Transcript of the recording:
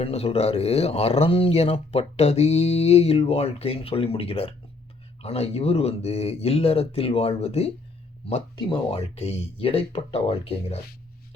என்ன சொல்கிறாரு? அறம் எனப்பட்டதே இல்வாழ்க்கைன்னு சொல்லி முடிக்கிறார். ஆனால் இவர் வந்து இல்லறத்தில் வாழ்வது மத்திம வாழ்க்கை, இடைப்பட்ட வாழ்க்கைங்கிறார்.